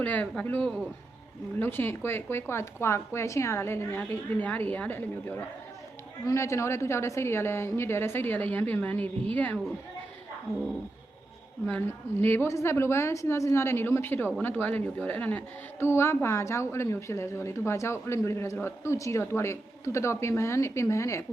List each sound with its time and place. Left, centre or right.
0.0 s speech: centre
1.5 s a woman's voice: left
12.2 s a woman's voice: left